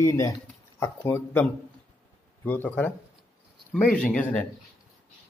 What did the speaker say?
ને આખું એકદમ જુઓ તો ખરા, amazing, isn't it?